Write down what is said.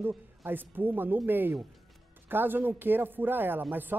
A espuma no meio. Caso eu não queira furar ela, mas só